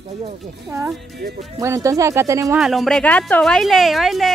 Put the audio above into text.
Ah. Bueno, entonces acá tenemos al hombre gato. Baile, baile.